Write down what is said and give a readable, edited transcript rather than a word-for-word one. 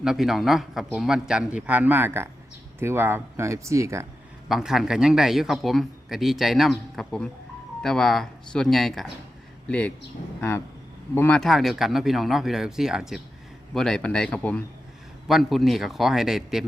เนาะพี่น้องเนาะครับผมวันจันทร์ที่ผ่านมากะถือว่าพี่น้อง FC กะบางท่านก็ยังได้อยู่ครับผมก็ดีใจนำครับผม แต่ว่าส่วนใหญ่กะ เลข บ่มาทางเดียวกันเนาะพี่น้องเนาะพี่น้อง FC อาจจะ บ่ได้ปานใดครับผม วันพุธนี้ก็ขอให้ได้เต็ม